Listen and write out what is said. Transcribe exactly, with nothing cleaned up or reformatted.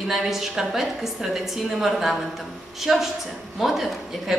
І навіть шкарпетки з традиційним орнаментом. Що ж це? Мода, яка